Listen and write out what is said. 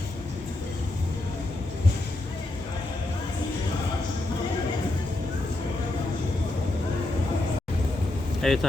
Evet.